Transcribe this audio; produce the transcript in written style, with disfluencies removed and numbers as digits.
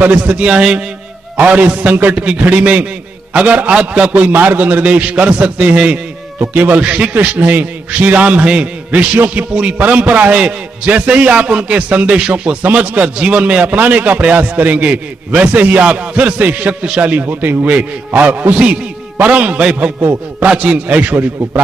परिस्थितियां हैं और इस संकट की घड़ी में अगर आपका कोई मार्ग निर्देश कर सकते हैं तो केवल श्री कृष्ण हैं, श्री राम हैं, ऋषियों की पूरी परंपरा है। जैसे ही आप उनके संदेशों को समझकर जीवन में अपनाने का प्रयास करेंगे, वैसे ही आप फिर से शक्तिशाली होते हुए और उसी परम वैभव को, प्राचीन ऐश्वर्य को प्राप्त।